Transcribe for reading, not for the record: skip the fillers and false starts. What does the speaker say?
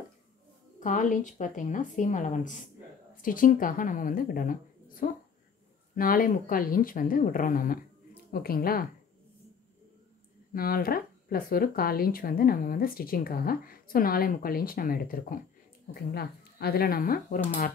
1/4 inch பார்த்திங்கன்னா seam allowance ஸ்டிச்சிங்க்காக நம்ம வந்து விடணும். ஸோ 4.75 இன்ச் வந்து விடுறோம் நம்ம. ஓகேங்களா? 4.5 ப்ளஸ் ஒரு 1/4 இன்ச் வந்து நம்ம வந்து ஸ்டிச்சிங்க்காக. ஸோ 4.75 இன்ச் நம்ம எடுத்திருக்கோம். ஓகேங்களா? அதில் நம்ம ஒரு மார்க்.